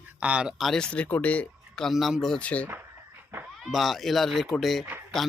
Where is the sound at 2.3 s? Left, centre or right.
Left.